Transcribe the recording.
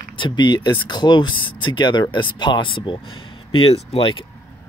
to be as close together as possible. Because, like,